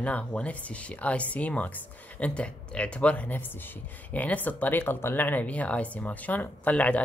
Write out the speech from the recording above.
هو نفس الشيء IC max، انت اعتبرها نفس الشيء، يعني نفس الطريقة اللي طلعنا بها IC max. شلون طلعت؟